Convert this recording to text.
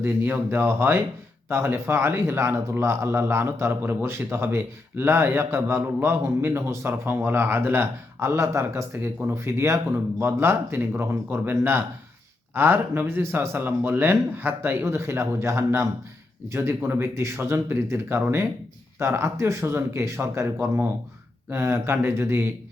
নিয়োগ দেওয়া হয় তাহলে ফা আলাইহি লানাতুল্লাহ, আল্লাহ লানত তার উপরে বর্ষিত হবে। লা ইয়াকবালুল্লাহু মিনহু সরফান ওয়ালা আদলা, আল্লাহ তার কাছ থেকে কোনো ফিদিয়া, কোনো বদলা তিনি গ্রহণ করবেন না। আর নবীজি সাল্লাল্লাহু আলাইহি সাল্লাম বললেন হাত্তা ইউদখিলাহু জাহান্নাম, যদি কোনো ব্যক্তি স্বজন প্রীতির কারণে তার আত্মীয় স্বজনকে সরকারি কর্মকাণ্ডে যদি